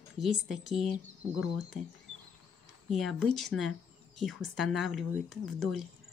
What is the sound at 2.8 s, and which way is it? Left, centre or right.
A woman's voice, centre.